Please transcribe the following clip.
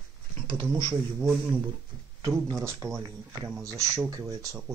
Потому что его, ну, вот, трудно располовинить. Прямо защелкивается.